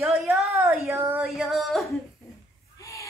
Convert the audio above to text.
Yo, yo, yo, yo.